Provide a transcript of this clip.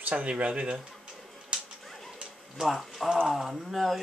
Suddenly rugby though. But, oh no.